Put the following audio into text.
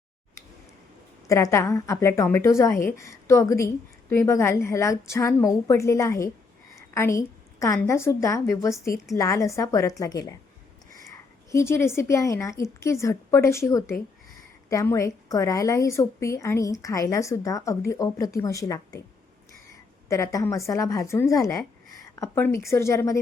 तर आता आपला टोमॅटो जो आहे तो अगदी तुम्ही बघाल ह्याला छान मऊ पडलेला आहे आणि कांदासुद्धा व्यवस्थित लाल असा परतला गेला आहे. ही जी रेसिपी आहे ना इतकी झटपट अशी होते, त्यामुळे करायलाही सोपी आणि खायलासुद्धा अगदी अप्रतिम अशी लागते. तर आता हा मसाला भाजून झाला आहे. आपण मिक्सर जारमध्ये.